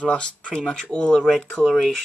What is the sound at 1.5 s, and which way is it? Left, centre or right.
Speech, centre.